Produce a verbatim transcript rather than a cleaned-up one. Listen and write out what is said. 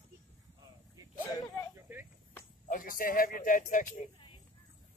I was gonna say, have your dad text me.